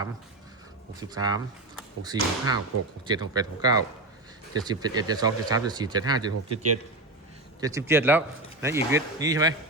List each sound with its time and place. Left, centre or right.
0.9 s speech: centre
6.5 s a man's voice: right
7.6 s speech: centre